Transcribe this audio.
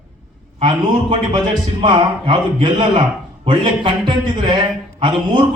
ಆ 100 ಕೋಟಿ budget cinema ಯಾವುದು ಗೆಲ್ಲಲ್ಲ. ಒಳ್ಳೆ ಕಂಟೆಂಟ್ ಇದ್ರೆ ಅದು 3.